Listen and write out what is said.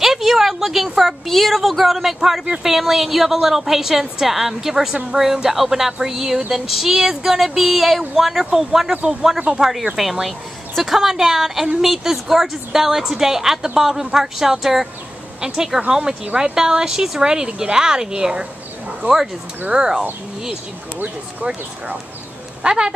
If you are looking for a beautiful girl to make part of your family and you have a little patience to give her some room to open up for you, then she is going to be a wonderful, wonderful, wonderful part of your family. So come on down and meet this gorgeous Bella today at the Baldwin Park Shelter and take her home with you, right, Bella? She's ready to get out of here. Gorgeous girl. Yes, you gorgeous, gorgeous girl. Bye-bye.